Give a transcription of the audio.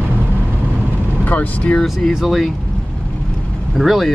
The car steers easily, and really